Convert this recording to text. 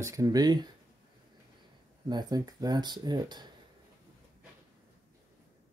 As can be. And I think that's it.